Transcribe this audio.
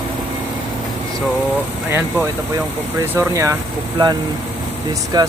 So ayan po, ito po yung compressor niya, Kuplan Discus.